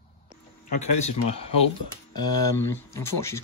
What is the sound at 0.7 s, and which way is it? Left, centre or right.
Speech, centre.